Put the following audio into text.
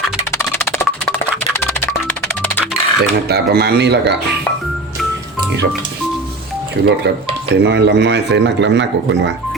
ได้หน้าตาประมาณนี้แล้วก็ นี่ครับ ชูรสครับ ใส่น้อยลำน้อย ใส่นักลำนักกว่าคนว่า